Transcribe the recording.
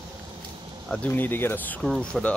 I do need to get a screw for the